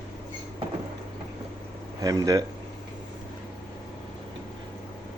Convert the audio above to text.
Hem de.